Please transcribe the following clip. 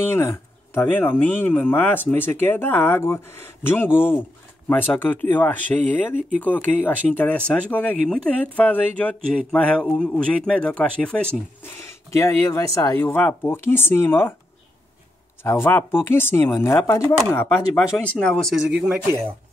Tá vendo? Ó, mínima, máxima. Isso aqui é da água de um Gol. Mas só que eu achei ele e coloquei, achei interessante e coloquei aqui. Muita gente faz aí de outro jeito, mas o jeito melhor que eu achei foi assim. Que aí ele vai sair o vapor aqui em cima, ó. Sai o vapor aqui em cima, não é a parte de baixo não. A parte de baixo eu vou ensinar vocês aqui como é que é, ó.